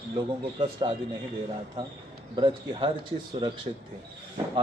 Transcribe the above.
लोगों को कष्ट आदि नहीं दे रहा था। ब्रज की हर चीज़ सुरक्षित थी।